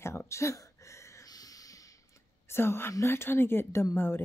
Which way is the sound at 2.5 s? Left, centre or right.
Left.